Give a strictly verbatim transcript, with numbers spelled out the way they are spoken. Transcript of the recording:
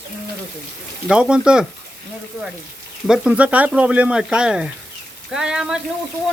गाव कोणतं? निरुकेवाडी. बरं, तुमचा काय प्रॉब्लेम आहे, काय आहे? काय आम्हाला उठवून.